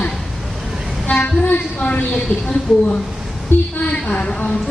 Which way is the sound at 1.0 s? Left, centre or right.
Left.